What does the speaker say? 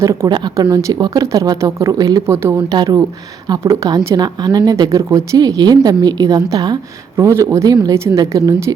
కూడా అక్కడి నుంచి ఒకరి తర్వాత ఒకరు వెళ్ళిపోతూ ఉంటారు. అప్పుడు కాంచన అనన్య దగ్గరకు వచ్చి, ఏందమ్మి ఇదంతా? రోజు ఉదయం లేచిన దగ్గర నుంచి